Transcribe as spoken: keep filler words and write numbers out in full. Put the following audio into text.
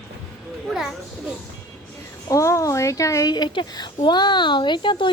পুরা। ও, এটা এই এটা ওয়াও, এটা তো।